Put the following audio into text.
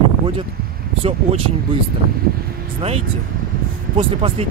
Приходят, все очень быстро. Знаете, после последнего